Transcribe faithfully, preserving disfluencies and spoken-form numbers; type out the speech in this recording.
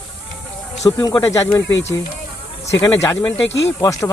Supreme কোর্টে judgement পেয়েছে। সেখানে জাজমেন্টে কি স্পষ্ট।